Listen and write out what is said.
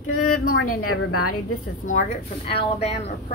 Good morning, everybody. This is Margaret from Alabama.